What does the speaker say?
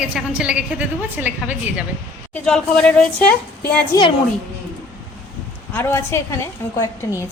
এখন ছেলেকে খেতে দেবো, ছেলে খাবে, দিয়ে যাবে। জল খাবারে রয়েছে পেঁয়াজি আর মুড়ি, আরও আছে এখানে, আমি কয়েকটা নিয়েছি।